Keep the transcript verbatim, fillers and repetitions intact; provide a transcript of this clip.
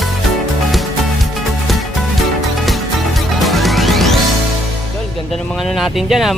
Idol, ganda ng mga ano natin dyan ha.